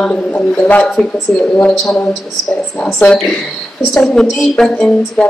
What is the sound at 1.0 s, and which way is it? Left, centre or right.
Speech, centre.